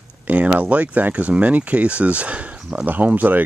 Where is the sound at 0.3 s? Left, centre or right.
Right.